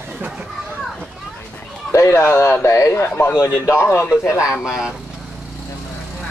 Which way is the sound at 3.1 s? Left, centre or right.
Left.